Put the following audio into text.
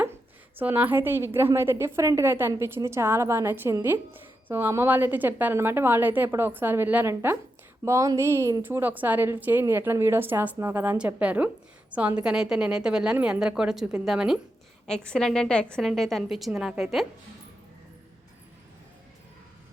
So నాకైతే ఈ విగ్రహం అయితే డిఫరెంట్గా అయితే అనిపించింది, చాలా బాగా నచ్చింది. సో అమ్మ వాళ్ళైతే చెప్పారనమాట, వాళ్ళైతే ఎప్పుడో ఒకసారి వెళ్ళారంట, బాగుంది చూడు ఒకసారి వెళ్ళి చేయి, నీ ఎట్లా వీడియోస్ చేస్తున్నావు కదా అని చెప్పారు. సో అందుకనైతే నేనైతే వెళ్ళాను, మీ అందరికి కూడా చూపిద్దామని. ఎక్సలెంట్ అంటే ఎక్సలెంట్ అయితే అనిపించింది నాకైతే.